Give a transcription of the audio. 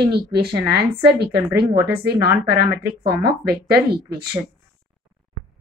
Equation answer, we can bring what is the non-parametric form of vector equation.